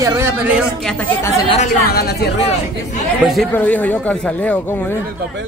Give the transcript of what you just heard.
Rueda, pero dijeron que hasta que cancelara le iban a dar la silla de ruedas. Pues sí, pero dijo yo canceleo, ¿cómo es?